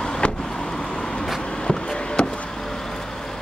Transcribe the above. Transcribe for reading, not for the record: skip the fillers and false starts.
(no speech)